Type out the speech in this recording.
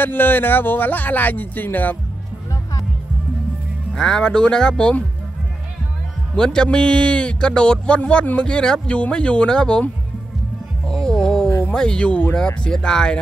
เลยนะครับผมอะไรจริงๆนะครับ มาดูนะครับผม เหมือนจะมีกระโดดว่อนๆเมื่อกี้นะครับอยู่ไม่อยู่นะครับผม โอ้ไม่อยู่นะครับเสียดายนะ